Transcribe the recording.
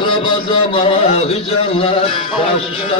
Bazama canlar, başlar.